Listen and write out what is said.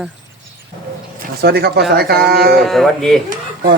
สวัสดีครับพ่อสายครับ สวัสดี พ่อ